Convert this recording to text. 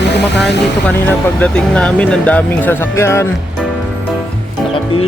Kumakain dito kanina pagdating namin, ang daming sasakyan. Nakapila.